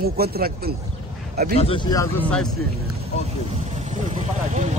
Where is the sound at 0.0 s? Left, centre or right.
Right.